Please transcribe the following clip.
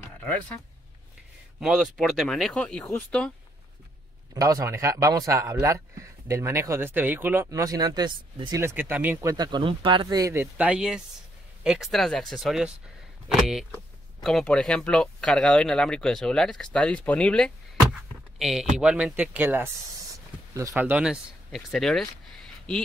Reversa. Modo Sport de manejo, y justo vamos a hablar del manejo de este vehículo, no sin antes decirles que también cuenta con un par de detalles extras de accesorios, como por ejemplo cargador inalámbrico de celulares, que está disponible, igualmente que los faldones exteriores. Y